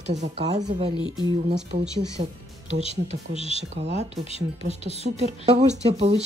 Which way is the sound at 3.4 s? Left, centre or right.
Centre.